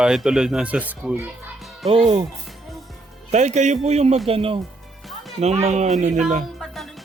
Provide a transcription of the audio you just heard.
Kahit tuloy nasa school. Oo. Oh. Tay, kayo po yung magano ng mga ano nila.